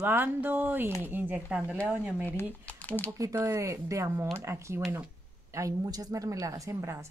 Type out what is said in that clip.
Y inyectándole a doña Mary un poquito de amor. Aquí, bueno, hay muchas mermeladas sembradas.